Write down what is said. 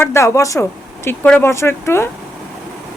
দাও, বসো, ঠিক করে বসো একটু।